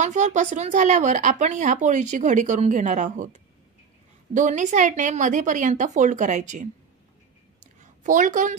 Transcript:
Cornflour पसरून झाल्यावर आपण ह्या पोळीची घडी करून घेणार आहोत. दोन्ही साईडने मध्येपर्यंत फोल्ड करायची. फोल्ड करून.